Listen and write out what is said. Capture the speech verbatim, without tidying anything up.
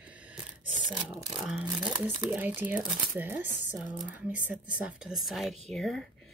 So um, that is the idea of this. So let me set this off to the side here.